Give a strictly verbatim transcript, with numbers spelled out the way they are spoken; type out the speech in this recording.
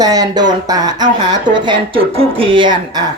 แตนโดนตาเอาหาตัวแทนจุดธูปเทียนอ่ะ